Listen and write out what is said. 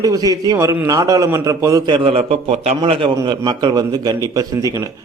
விஷயத்தையும் வரும் நாடாளுமன்ற பொது தேர்தல் அப்போ தமிழக மக்கள் வந்து கண்டிப்பாக சிந்திக்கணும்.